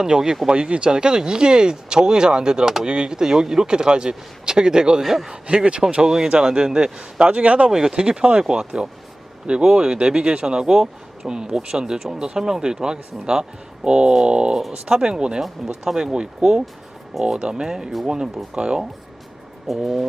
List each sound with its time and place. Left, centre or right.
0.0 s speech: centre
0.5 s speech: right
5.0 s speech: centre
5.3 s a man's voice: right
6.0 s speech: right
6.7 s a man's voice: right
7.7 s speech: centre
7.9 s a man's voice: right
14.8 s speech: centre
19.6 s speech: centre